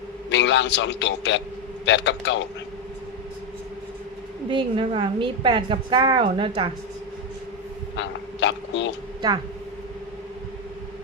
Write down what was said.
วิ่งล่างสองตัว 8 กับ 9 วิ่งนะคะ มี 8 กับ 9 นะจ๊ะ จับคู่ จ้ะ